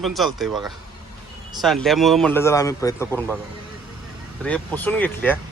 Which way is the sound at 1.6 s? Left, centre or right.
Centre.